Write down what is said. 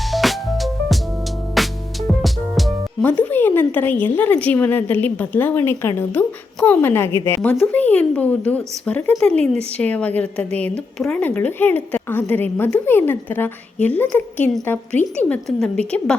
ಮದುವೆಯ ನಂತರ ಎಲ್ಲರ ಜೀವನದಲ್ಲಿ ಬದಲಾವಣೆ ಕಾಣೋದು ಕಾಮನ್ ಆಗಿದೆ. ಮದುವೆ ಎಂಬುದು ಸ್ವರ್ಗದಲ್ಲಿ ನಿಶ್ಚಯವಾಗಿರುತ್ತದೆ ಎಂದು ಪುರಾಣಗಳು ಹೇಳುತ್ತವೆ. ಆದರೆ ಮದುವೆಯ ನಂತರ ಎಲ್ಲದಕ್ಕಿಂತ ಪ್ರೀತಿ ಮತ್ತು ನಂಬಿಕೆ.